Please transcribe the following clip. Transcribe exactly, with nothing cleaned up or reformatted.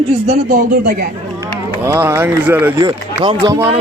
Cüzdanı doldur da gel. Aa, en güzeli. Tam zamanı.